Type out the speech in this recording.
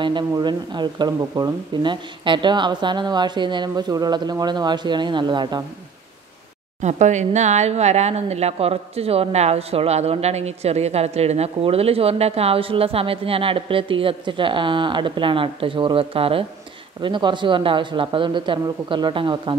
അതിന്റെ മുഴുവൻ അഴുക്കുകളും പൊക്കോളും. പിന്നെ ഏറ്റവും അവസാനം ഒന്ന് വാഷ് ചെയ്യുന്നതിന് മുമ്പ് ചൂടുവെള്ളത്തിലും കൂടെ ഒന്ന് വാഷ് ചെയ്യുകയാണെങ്കിൽ നല്ലതാട്ടോ. അപ്പോൾ ഇന്ന് ആരും വരാനൊന്നുമില്ല, കുറച്ച് ചോറിന്റെ ആവശ്യമുള്ളൂ. അതുകൊണ്ടാണ് ഈ ചെറിയ കലത്തിലിടുന്നത്. കൂടുതൽ ചോറിന്റെ ഒക്കെ ആവശ്യമുള്ള സമയത്ത് ഞാൻ അടുപ്പിൽ തീ കത്തിച്ചിട്ട് അടുപ്പിലാണ് കേട്ടോ ചോറ് വെക്കാറ്. അപ്പോൾ ഇന്ന് കുറച്ച് ചോറിന്റെ ആവശ്യമുള്ളൂ. അപ്പോൾ അതുകൊണ്ട് തെർമൽ കുക്കറിലോട്ട് അങ്ങ് വെക്കാമെന്ന്.